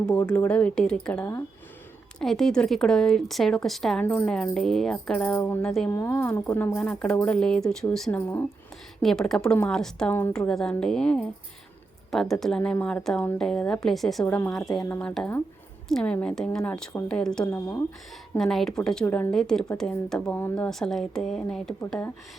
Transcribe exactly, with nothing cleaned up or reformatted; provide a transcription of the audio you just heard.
బోర్డులు కూడా పెట్టిర్రు ఇక్కడ. అయితే ఇదివరకు ఇక్కడ ఇటు సైడ్ ఒక స్టాండ్ ఉన్నాయండి, అక్కడ ఉన్నదేమో అనుకున్నాం కానీ అక్కడ కూడా లేదు, చూసినాము. ఎప్పటికప్పుడు మారుస్తూ ఉంటారు కదండి, పద్ధతులు అనేవి మారుతూ ఉంటాయి కదా, ప్లేసెస్ కూడా మారుతాయి అన్నమాట. మేమైతే ఇంకా నడుచుకుంటూ వెళ్తున్నాము. ఇంకా నైట్ పూట చూడండి తిరుపతి ఎంత బాగుందో అసలు అయితే నైట్ పూట.